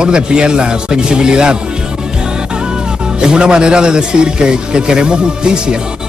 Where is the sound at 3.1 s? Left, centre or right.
Right.